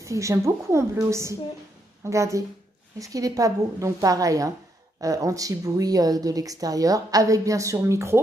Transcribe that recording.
J'aime beaucoup en bleu aussi. Regardez. Est-ce qu'il n'est pas beau? Donc pareil, hein, anti-bruit de l'extérieur, avec bien sûr micro.